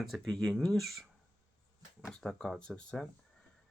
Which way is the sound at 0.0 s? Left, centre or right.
Centre.